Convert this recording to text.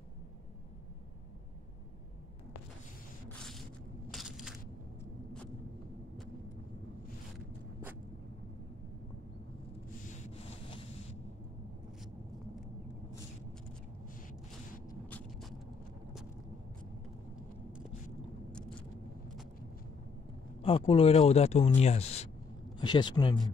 Acolo era odată un iaz, așa spunem.